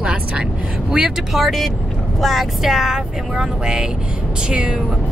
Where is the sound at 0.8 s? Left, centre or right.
Centre.